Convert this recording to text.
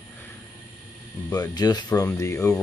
But just from the